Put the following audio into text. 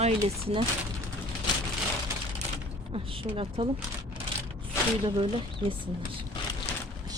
Ailesine. Şöyle atalım. Suyu da böyle yesinler.